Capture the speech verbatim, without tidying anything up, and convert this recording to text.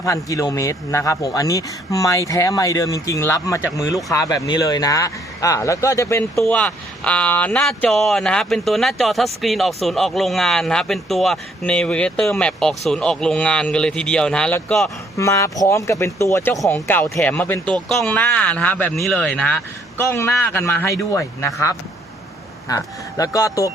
พัน กิโลเมตรนะครับผมอันนี้ไมล์แท้ไมล์เดิมจริงๆ รับมาจากมือลูกค้าแบบนี้เลยนะอ่าแล้วก็จะเป็นตัวอ่าหน้าจอนะฮะเป็นตัวหน้าจอทัชสกรีนออกศูนย์ออกโรงงานนะฮะเป็นตัว Navigator Map ออกศูนย์ออกโรงงานกันเลยทีเดียวนะฮะแล้วก็มาพร้อมกับเป็นตัวเจ้าของเก่าแถมมาเป็นตัวกล้องหน้านะฮะแบบนี้เลยนะฮะกล้องหน้ากันมาให้ด้วยนะครับ อ่ะแล้วก็ตัว